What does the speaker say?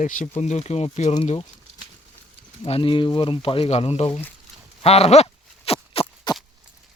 शिपून देऊ किंवा पेरून देऊ आणि वरून पाळी घालून टाकू. हार.